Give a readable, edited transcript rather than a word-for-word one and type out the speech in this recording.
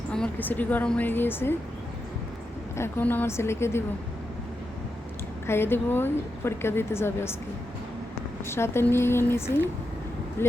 আমার খিচুড়ি গরম হয়ে গিয়েছে, এখন আমার ছেলেকে দিব, খাইয়ে দিব, পরীক্ষা দিতে যাবে আজকে। সাথে নিয়ে নিয়েছি।